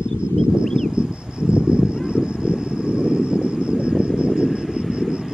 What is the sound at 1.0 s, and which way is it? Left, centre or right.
Insect, right.